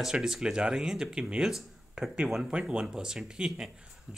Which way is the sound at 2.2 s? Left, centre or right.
Centre.